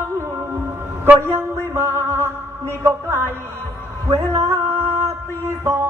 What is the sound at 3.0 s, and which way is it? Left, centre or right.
Speech, right.